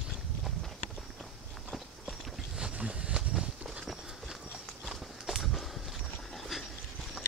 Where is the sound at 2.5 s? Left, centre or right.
Right.